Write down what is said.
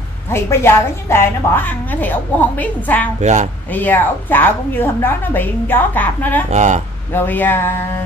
Thì bây giờ cái vấn đề nó bỏ ăn thì Út cũng không biết làm sao. Thì Út sợ cũng như hôm đó nó bị con chó cạp nó đó. Rồi.